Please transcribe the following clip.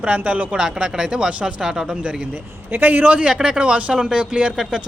ప్రాంతాల్లో కూడా అక్కడక్కడైతే వర్షాలు స్టార్ట్ అవడం జరిగింది. ఇక ఈరోజు ఎక్కడెక్కడ వర్షాలు ఉంటాయో క్లియర్ కట్గా.